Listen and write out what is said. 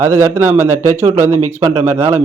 அதுக்கடுத்து நம்ம இந்த டச் அவுட்டில் வந்து மிக்ஸ் பண்ணுற மாதிரி இருந்தாலும்.